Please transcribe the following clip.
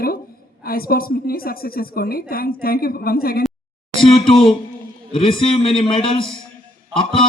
ఆ sports మీట్ని success చేసుకోండి. Thank you once again. You to receive many medals. Applause.